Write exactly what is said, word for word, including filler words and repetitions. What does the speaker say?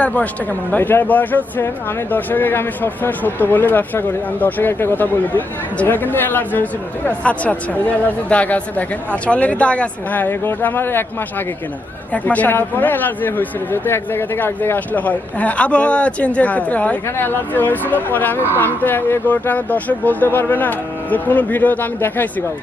তার বয়সটা কেমন ভাই? এটার বয়স হচ্ছে, আমি দর্শকের আমি সবসময় সত্য বলে ব্যবসা করি, আমি দর্শকের একটা কথা বলে দিই, এটা কিন্তু অ্যালার্জি হয়েছিল, ঠিক আছে? আচ্ছা আচ্ছা। এই যে অ্যালার্জির দাগ আছে দেখেন। আচ্ছা, অলরেডি দাগ আছে। হ্যাঁ, এগুলোটা আমার এক মাস আগে কেনা। এক মাস আগে কেনার পরে অ্যালার্জি হয়েছিল, যেহেতু এক জায়গা থেকে এক জায়গায় আসলে হয়। হ্যাঁ, আবহাওয়া চেঞ্জের ক্ষেত্রে হয়। এখানে অ্যালার্জি হয়েছিল, পরে আমি আমি তো এই গরুটা আমার দর্শক বলতে পারবে না যে কোনো ভিডিওতে আমি দেখাইছি বাবু।